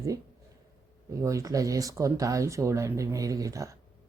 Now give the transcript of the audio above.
ఇగో ఇట్లా చేసుకొని తాగి చూడండి మీరు గిట.